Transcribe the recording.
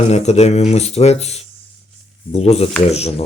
Академією мистецтв було затверджено.